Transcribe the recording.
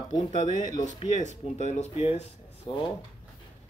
Punta de los pies, punta de los pies. Eso.